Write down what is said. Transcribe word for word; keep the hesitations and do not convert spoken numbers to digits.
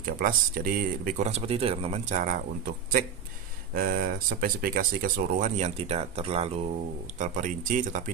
tiga belas. Jadi lebih kurang seperti itu ya teman-teman cara untuk cek eh, spesifikasi keseluruhan yang tidak terlalu terperinci, tetapi.